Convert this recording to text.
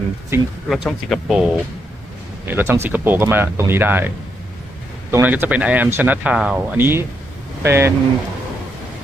ซิงลอดช่องสิงคโปร์ เนี่ยลอดช่องสิงคโปร์ก็มาตรงนี้ได้ ตรงนั้นก็จะเป็น I am Chinatown อันนี้เป็น